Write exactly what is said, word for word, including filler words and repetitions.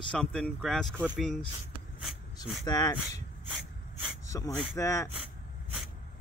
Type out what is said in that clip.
Something, grass clippings, some thatch, something like that.